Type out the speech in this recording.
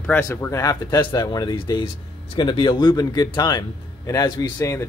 Impressive. We're gonna have to test that one of these days. It's gonna be a lubing good time. And as we say in the